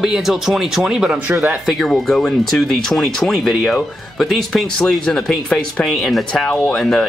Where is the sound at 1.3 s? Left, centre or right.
Right.